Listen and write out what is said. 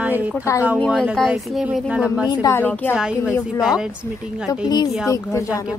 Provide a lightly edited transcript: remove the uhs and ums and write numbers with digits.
मेरे को टाइम नहीं मिलता, इसलिए मेरी मम्मी डालेगी आपके लिए vlog, parents meeting attend तो प्लीज़ देखते किया, घर जाके। जाना।